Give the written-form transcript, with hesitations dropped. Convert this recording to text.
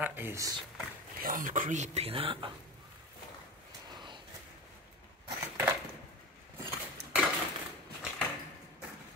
That is beyond creepy, that.